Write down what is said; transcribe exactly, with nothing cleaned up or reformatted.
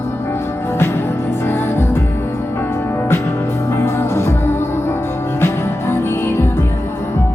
너라는 사랑을 모아서 네가 아니라면.